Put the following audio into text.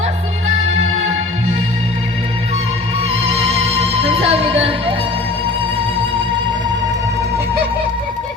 고맙습니다. 감사합니다.